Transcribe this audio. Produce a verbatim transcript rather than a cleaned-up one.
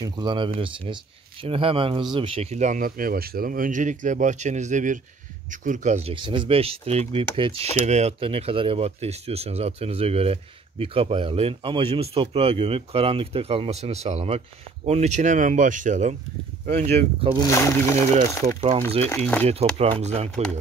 Kullanabilirsiniz. Şimdi hemen hızlı bir şekilde anlatmaya başlayalım. Öncelikle bahçenizde bir çukur kazacaksınız. beş litrelik bir pet şişe veyahut da ne kadar ebatta istiyorsanız atığınıza göre bir kap ayarlayın. Amacımız toprağa gömüp karanlıkta kalmasını sağlamak. Onun için hemen başlayalım. Önce kabımızın dibine biraz toprağımızı, ince toprağımızdan koyuyoruz.